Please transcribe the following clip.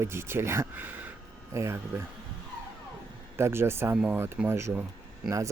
Водителя. Якби. Так же само от можу назад.